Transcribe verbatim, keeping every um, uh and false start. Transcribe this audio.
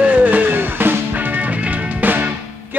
Que